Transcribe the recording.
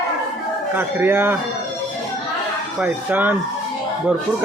कात्र्या, पायतान भरपूर.